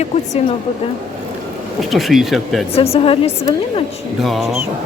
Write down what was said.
Яку ціну буде? По 165. Це взагалі свинина чи? Да. Чи що?